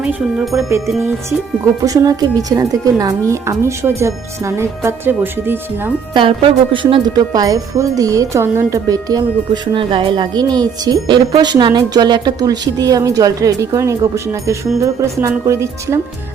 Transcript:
আমি সুন্দর করে পেতে নিয়েছি। গোপুসোনাকে বিছানা থেকে নামিয়ে আমি সোজা স্নানের পাত্রে বসিয়ে দিয়েছিলাম। তারপর গোপুসোনা দুটো পায়ে ফুল দিয়ে চন্দনটা বেটে আমি গোপুসোনার গায়ে লাগিয়ে নিয়েছি। এরপর স্নানের জলে একটা তুলসী দিয়ে আমি জলটা রেডি করে নিয়ে গোপুসোনাকে সুন্দর করে স্নান করে দিচ্ছিলাম।